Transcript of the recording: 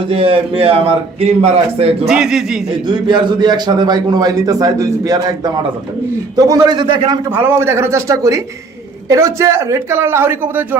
যে আমার ক্রিম বার রাখছে এক জোড়া। জি। এই দুই পেয়ার যদি একসাথে ভাই কোনো ভাই নিতে চায়, দুই পেয়ার একদম 8000 টাকা। তো বন্ধুরা, এই যে দেখেন, আমি একটু ভালোভাবে দেখানোর চেষ্টা করি। এটা হচ্ছে রেড কালার লাহোরি কবুতরের জোড়া।